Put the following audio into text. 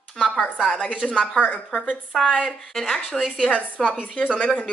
My part side, like it's just my part of preference side. And actually, see, it has a small piece here, so maybe I can do